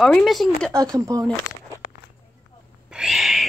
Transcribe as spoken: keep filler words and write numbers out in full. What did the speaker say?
Are we missing a component?